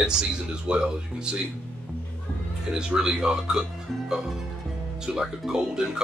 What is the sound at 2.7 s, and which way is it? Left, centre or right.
Speech, centre.